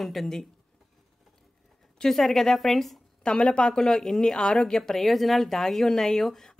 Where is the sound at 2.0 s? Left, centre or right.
Left.